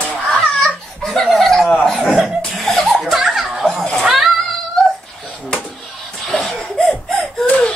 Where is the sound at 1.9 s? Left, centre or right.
Centre.